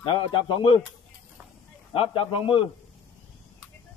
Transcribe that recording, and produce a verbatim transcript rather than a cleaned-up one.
แล้วจับสองมือ ครับจับสองมือ